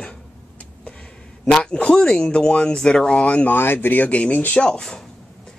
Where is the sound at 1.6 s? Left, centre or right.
Left.